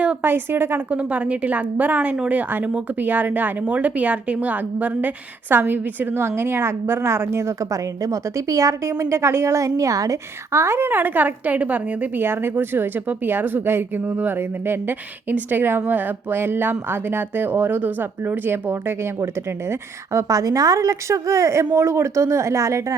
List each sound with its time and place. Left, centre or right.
0.2 s a woman's voice: right
0.9 s a woman's voice: right
14.0 s a woman's voice: right
20.1 s speech: right